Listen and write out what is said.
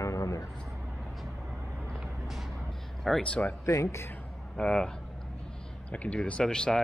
On there. All right, so I think I can do this other side.